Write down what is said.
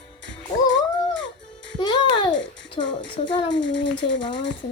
오! 야, 저 사람 중에 제일 마음에 드는.